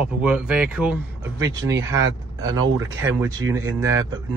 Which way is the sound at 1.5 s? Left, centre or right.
Right.